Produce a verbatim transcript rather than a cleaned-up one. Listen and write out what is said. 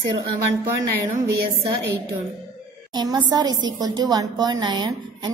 Zero one point നയനും V S R എയ്റ്റും ആണ്. M S R is equal to one point nine and.